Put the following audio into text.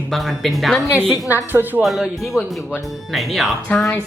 บางอันเป็นดาว นั่นไง ที่ ซิกนัสชัวร์ๆเลยอยู่ที่บนอยู่บน ไหนนี่เหรอ ใช่